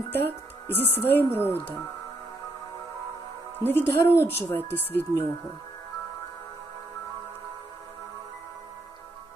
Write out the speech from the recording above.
Контакт зі своїм родом. Не відгороджувайтесь від нього.